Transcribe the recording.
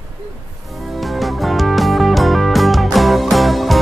(no speech)